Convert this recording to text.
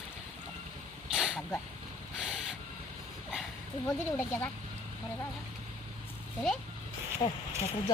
তুই বলদি উঠে গেছা। রে।